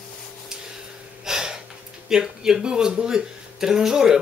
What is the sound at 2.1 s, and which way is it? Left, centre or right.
Speech, centre.